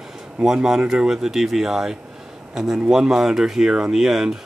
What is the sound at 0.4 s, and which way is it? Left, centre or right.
Speech, centre.